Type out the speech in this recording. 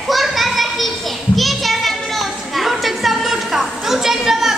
Kurka za kiciem, kicia za mruczka. Mruczek za wnuczka, wnuczek za.